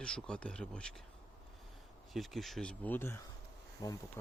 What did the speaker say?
Шукати грибочки. Тільки щось буде, вам покажу.